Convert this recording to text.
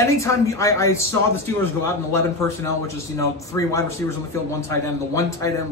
Anytime I saw the Steelers go out in 11 personnel, which is, 3 wide receivers on the field, 1 tight end, the one tight end